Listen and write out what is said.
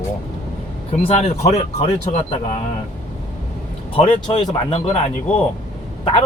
금산에서 거래처 갔다가 거래처에서 만난 건 아니고 따로.